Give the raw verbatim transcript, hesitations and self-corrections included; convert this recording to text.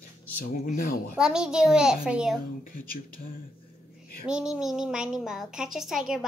So now what? Let me do it for you. Catch your time. Meeny, meeny, miny, mo. Catch a tiger.